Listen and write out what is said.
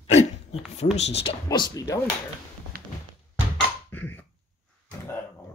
Like furnace and stuff must be down there. I don't know.